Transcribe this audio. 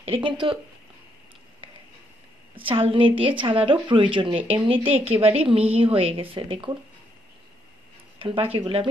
এটা কিন্তু চালনি দিয়ে চালারও প্রয়োজন নেই, এমনিতে একেবারে মিহি হয়ে গেছে। দেখুন, এখন বাকিগুলো আমি